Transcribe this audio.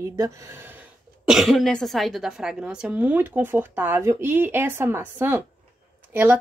Nessa saída da fragrância, muito confortável. E essa maçã, ela